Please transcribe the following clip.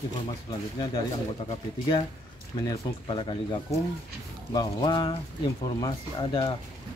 Informasi selanjutnya dari anggota KP3 menelpon Kepala Kanit Gakkum bahwa informasi ada